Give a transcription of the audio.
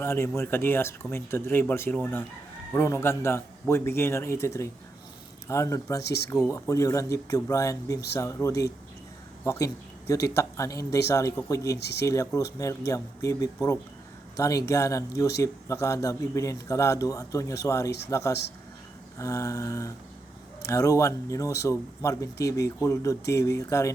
Ali Muirca Diaz, commented, Ray Barcelona, Bruno Ganda, Boy Beginner 83, Arnold Francisco, Apolio Randipcho, Brian Bimsa, Rudy Joaquin, Cutie Takan, Inday Sali, Coco Jean, Cecilia Cruz, Melk Jam, PB Purok, Tani Ganan, Yusuf Lakadab, Evelyn Calado, Antonio Suarez, Lakas, Rowan Yunuso, Marvin TV, Kuldod TV, Karen.